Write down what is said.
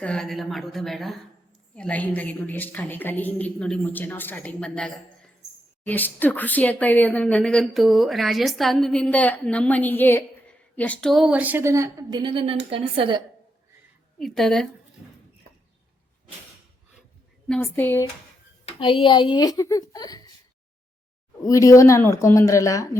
ಅದೆಲ್ಲ ಮಾಡೋದು ಬೇಡ. ಎಲ್ಲ ಹಿಂಗಾಗಿತ್ತು ನೋಡಿ, ಎಷ್ಟು ಖಾಲಿ ಖಾಲಿ ಹಿಂಗಿತ್ತು ನೋಡಿ ಮುಂಚೆ ನಾವು ಸ್ಟಾರ್ಟಿಂಗ್ ಬಂದಾಗ. ಎಷ್ಟು ಖುಷಿ ಆಗ್ತಾ ಇದೆ ಅಂದರೆ ನನಗಂತೂ ರಾಜಸ್ಥಾನದಿಂದ ನಮ್ಮನೆಗೆ ಎಷ್ಟೋ ವರ್ಷದ ದಿನದ ನನ್ನ ಕನಸದ ಇತ್ತದ. ನಮಸ್ತೆ, ಅಯ್ಯ ಅಯ್ಯ. ವಿಡಿಯೋ ನಾನು ನೋಡ್ಕೊಂಬಂದ್ರಲ್ಲ.